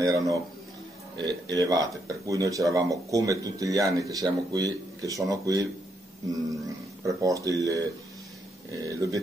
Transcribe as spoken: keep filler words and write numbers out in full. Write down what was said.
Erano eh, elevate, per cui noi c'eravamo, come tutti gli anni che siamo qui, che sono qui, mh, preposti il, eh, l'obiettivo.